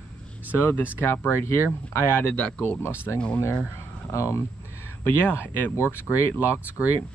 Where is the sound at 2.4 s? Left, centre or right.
Left.